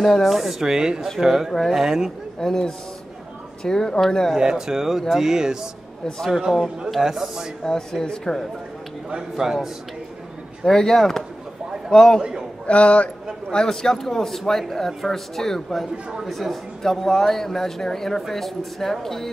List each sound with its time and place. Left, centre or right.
0.0 s speech: centre
2.4 s speech: centre
4.4 s speech: centre
7.6 s speech: centre
9.1 s speech: centre
10.6 s speech: centre
12.2 s a man's voice: centre
12.6 s a man's voice: left
13.5 s speech: centre